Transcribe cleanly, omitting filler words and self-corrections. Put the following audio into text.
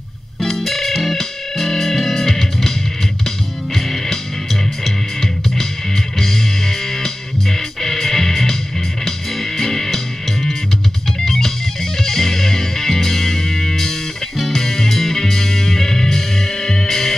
(no speech)